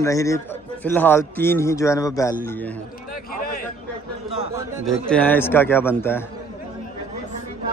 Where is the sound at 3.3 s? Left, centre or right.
Left.